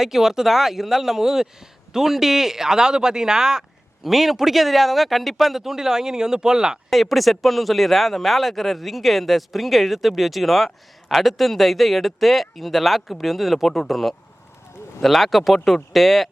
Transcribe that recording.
Worth தான். இருந்தாலும் நம்ம வந்து தூண்டி, அதாவது பார்த்தீங்கன்னா மீன் பிடிக்க தெரியாதவங்க கண்டிப்பாக இந்த தூண்டில வாங்கி நீங்கள் வந்து போடலாம். எப்படி செட் பண்ணணும்னு சொல்லிடுறேன். அந்த மேலே இருக்கிற ரிங்கை, இந்த ஸ்ப்ரிங்கை இழுத்து இப்படி வச்சுக்கணும். அடுத்து இந்த இதை எடுத்து இந்த லாக் இப்படி வந்து இதில் போட்டு விட்டுறணும். இந்த லாக்கை போட்டு விட்டு.